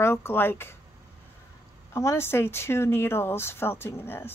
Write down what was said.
Broke like, I want to say 2 needles felting this.